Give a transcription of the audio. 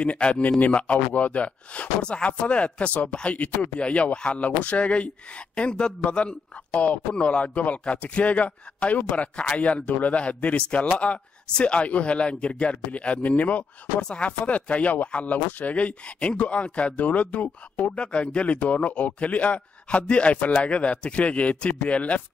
Bini'aadminimo awgood. War-saxaafadeed ka soo baxay Etoobiya ayaa waxaa lagu sheegay in dad badan oo ku noolaa gobolka Tigreega ay u barakacayaan dowladaha deriska la'a si ay u helaan gargaar bini'aadminimo. War-saxaafadeedka ayaa waxaa lagu sheegay in go'aanka dowladdu uu dhaqan geli doono oo keli ah haddii ay fallaagada Tigreega ee TPLF.